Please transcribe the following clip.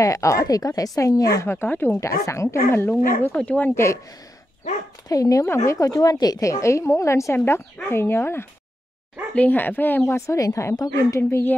Ở thì có thể xây nhà và có chuồng trại sẵn cho mình luôn nha quý cô chú anh chị. Thì nếu mà quý cô chú anh chị thiện ý muốn lên xem đất thì nhớ là liên hệ với em qua số điện thoại em có ghi trên video.